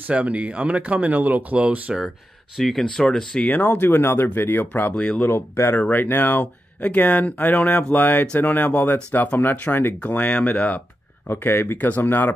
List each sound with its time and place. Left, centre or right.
0.1 s speech: right
2.0 s speech: centre
3.4 s speech: left
5.2 s speech: left
5.8 s speech: left
6.4 s speech: left
11.2 s speech: left